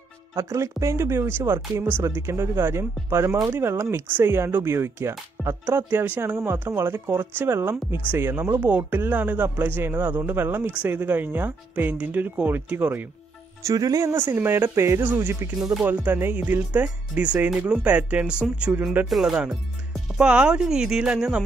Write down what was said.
Acrylic paint ഉപയോഗിച്ച് work ചെയ്യുമ്പോൾ ശ്രദ്ധിക്കേണ്ട ഒരു കാര്യം, പരമാവധി വെള്ളം മിക്സ് ചെയ്യാണ്ട് ഉപയോഗിക്കുക. അത്ര അത്യാവശ്യമാണെങ്കിൽ മാത്രം വളരെ കുറച്ച് വെള്ളം മിക്സ് ചെയ്യുക. നമ്മൾ ബോട്ടിലാണ് ഇത് അപ്ലൈ ചെയ്യുന്നത്, അതുകൊണ്ട് വെള്ളം മിക്സ് ചെയ്ത് കഴിഞ്ഞാൽ പെയിൻറ്റിന്റെ ഒരു ക്വാളിറ്റി കുറയും. ചുരുളി എന്ന സിനിമയുടെ പേര് സൂചിപ്പിക്കുന്നത് പോലെ തന്നെ ഇതിലത്തെ ഡിസൈനുകളും പാറ്റേൺസും ചുരുണ്ടിട്ടുള്ളതാണ്. അപ്പോൾ ആ ഒരു രീതിയിൽ തന്നെ നമ്മൾ